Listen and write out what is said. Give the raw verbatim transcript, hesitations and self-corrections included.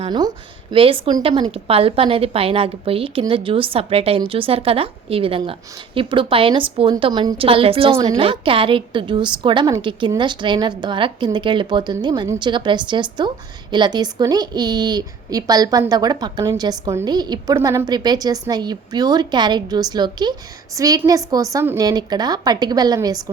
వేసుకుంటే మనకి పల్ప్ అనేది పైన ఆగిపోయి కింద జ్యూస్ సపరేట్ అయింది, చూసారు కదా ఈ విధంగా. ఇప్పుడు పైన స్పూన్తో మంచిగా పల్ప్లో ఉన్న క్యారెట్ జ్యూస్ కూడా మనకి కింద స్ట్రైనర్ ద్వారా కిందకి వెళ్ళిపోతుంది. మంచిగా ప్రెస్ చేస్తూ ఇలా తీసుకుని ఈ ఈ పల్ప్ అంతా కూడా పక్క నుంచి చేసుకోండి. ఇప్పుడు మనం ప్రిపేర్ చేసిన ఈ ప్యూర్ క్యారెట్ జ్యూస్లోకి స్వీట్నెస్ కోసం నేను ఇక్కడ పట్టిక బెల్లం వేసుకుంటున్నాను.